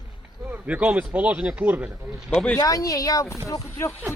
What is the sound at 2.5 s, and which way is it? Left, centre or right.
Speech, left.